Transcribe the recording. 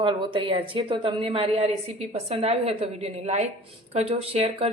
હલવો તૈયાર છે. તો તમને મારી આ રેસીપી પસંદ આવી હોય તો વિડીયોને લાઇક કરજો, શેર કરજો.